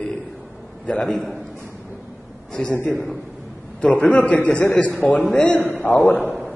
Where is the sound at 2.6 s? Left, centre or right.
Centre.